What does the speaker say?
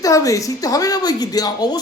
হবে, শিখতে হবে না বই কি? অবশ্যই।